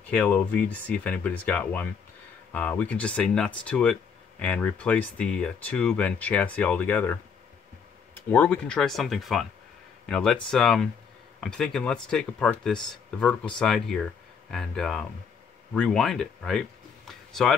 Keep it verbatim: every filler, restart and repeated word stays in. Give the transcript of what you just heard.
K L O V to see if anybody's got one. Uh, we can just say nuts to it and replace the uh, tube and chassis altogether. Or we can try something fun. You know, let's, um, I'm thinking let's take apart this, the vertical side here, and um, rewind it, right? So I